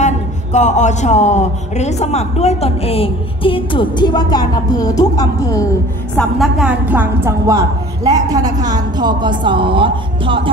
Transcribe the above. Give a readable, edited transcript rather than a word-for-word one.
นกอช หรือสมัครด้วยตนเองที่จุดที่ว่าการอำเภอทุกอำเภอสำนักงานคลังจังหวัด และธนาคารธกส.